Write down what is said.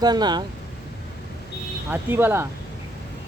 लोकांना अतिबाला.